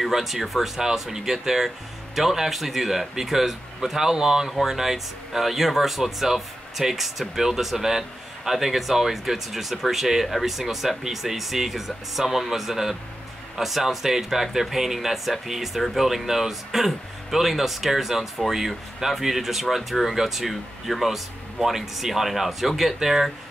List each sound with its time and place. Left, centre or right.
0.0 s speech: centre